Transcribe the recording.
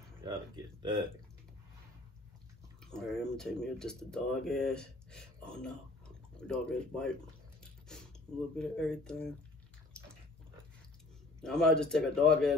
Gotta get that. All right, I'm gonna take me just a dog ass. Oh no, dog ass bite. A little bit of everything. Now, I might just take a dog ass.